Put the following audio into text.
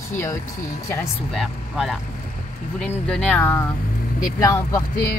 qui reste ouvert. Voilà. Il voulait nous donner des plats emportés.